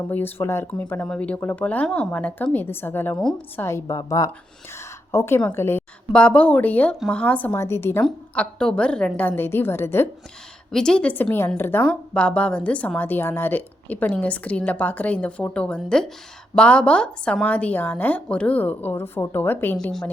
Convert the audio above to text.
ரொம்ப யூஸ்ஃபுல்லாக இருக்கும். இப்போ நம்ம வீடியோக்குள்ளே போகலாம். வணக்கம், இது சகலமும் சாய்பாபா. ஓகே மக்களே, பாபாவுடைய மகா சமாதி தினம் அக்டோபர் 2ஆம் தேதி வருது. விஜயதசமி அன்று தான் பாபா வந்து சமாதி ஆனார். இப்போ நீங்கள் ஸ்க்ரீனில் பார்க்குற இந்த ஃபோட்டோ வந்து பாபா சமாதியான ஒரு ஃபோட்டோவை பெயிண்டிங் பண்ணி.